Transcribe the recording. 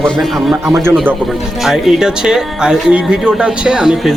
করবেন, আমার জন্য দোয়া করবেন। আর এইটা হচ্ছে, আর এই ভিডিওটা হচ্ছে আমি।